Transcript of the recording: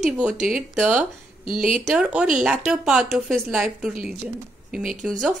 Devoted the later or latter part of his life to religion. We make use of